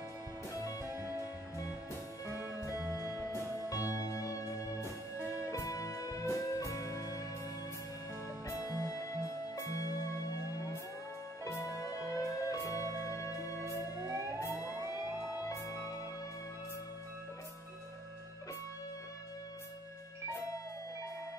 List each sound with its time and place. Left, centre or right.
2.2 s music: right
2.9 s music: left
8.5 s music: left
15.5 s music: right